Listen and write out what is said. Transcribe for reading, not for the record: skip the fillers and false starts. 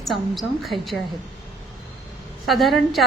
चावून चावून खायचे आहेत. साधारण 4.